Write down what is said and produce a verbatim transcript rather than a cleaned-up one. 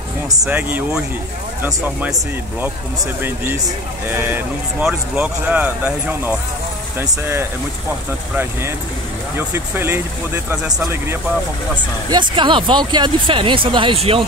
Consegue hoje transformar esse bloco, como você bem disse, é, num dos maiores blocos da, da região norte. Então isso é, é muito importante para a gente e eu fico feliz de poder trazer essa alegria para a população. E esse carnaval, que é a diferença da região?